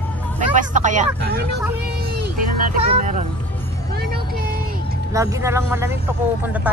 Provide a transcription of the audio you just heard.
May pwesto kaya? Tingnan natin kung meron. Lagi na lang malamig pag pupunta tayo.